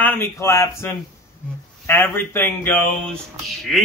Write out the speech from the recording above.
Economy collapsing, everything goes cheap.